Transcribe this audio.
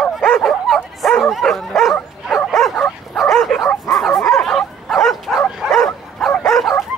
Super.